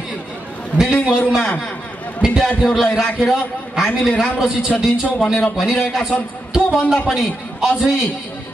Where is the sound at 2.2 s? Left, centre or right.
Centre.